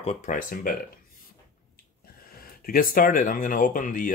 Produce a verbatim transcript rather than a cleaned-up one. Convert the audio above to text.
Price Embedded. To get started, I'm going to open the